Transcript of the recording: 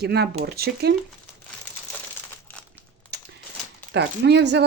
Наборчики. Так, ну я взяла.